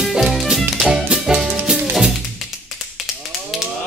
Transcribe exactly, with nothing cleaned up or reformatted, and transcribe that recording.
(no speech)